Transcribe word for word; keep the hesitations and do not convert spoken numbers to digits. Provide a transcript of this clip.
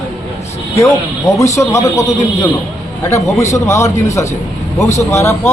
কেউ ভবিষ্যৎ ভাবে কতদিন জন্য, একটা ভবিষ্যৎ ভাবার জিনিস আছে। ভবিষ্যৎ ভাবার পর।